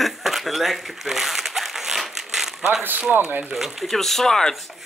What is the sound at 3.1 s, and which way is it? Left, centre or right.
Speech, right.